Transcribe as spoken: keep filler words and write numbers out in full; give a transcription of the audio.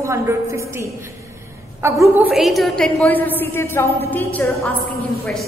Hundred fifty. A group of eight or ten boys are seated round the teacher asking him questions.